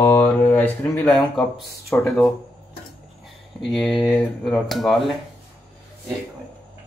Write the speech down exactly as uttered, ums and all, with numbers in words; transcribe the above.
और आइसक्रीम भी लाया हूँ, कप्स छोटे दो, ये खंगाल लें एक मिनट।